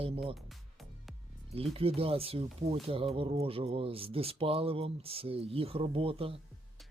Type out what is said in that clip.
Ліквідацію потяга ворожого з диспаливом, це їх робота.